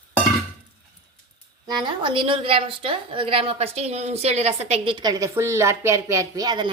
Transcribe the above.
ನಾನು ಒಂದು 200 ಗ್ರಾಮಷ್ಟು ಫಸ್ಟಿಗೆ ಹುಣಸೆಹಳ್ಳಿ ರಸ ತೆಗೆದಿಟ್ಕೊಂಡಿದ್ದೆ, ಫುಲ್ ಅರ್ಪಿ ಅರ್ಪಿ ಅರ್ಪಿ ಅದನ್ನು.